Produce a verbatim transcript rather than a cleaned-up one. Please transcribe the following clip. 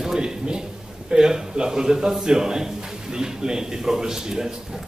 Algoritmi per la progettazione di lenti progressive.